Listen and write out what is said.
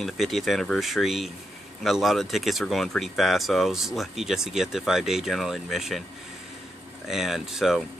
The 50th anniversary, a lot of the tickets were going pretty fast, so I was lucky just to get the 5-day general admission. And so